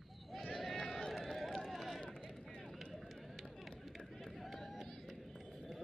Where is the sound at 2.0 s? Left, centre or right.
Left.